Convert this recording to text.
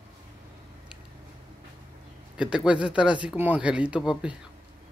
¿Qué te cuesta estar así como angelito, papi?